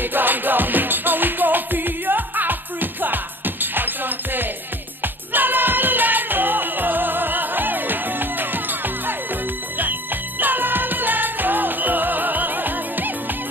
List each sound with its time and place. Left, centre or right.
0.0 s music: right
10.4 s music: right